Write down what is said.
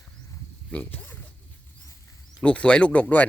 นี่ ลูกสวยลูกดกด้วย